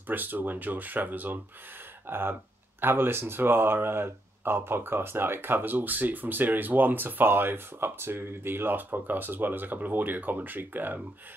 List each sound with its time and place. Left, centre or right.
0.0 s speech: right